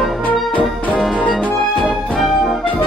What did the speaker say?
(no speech)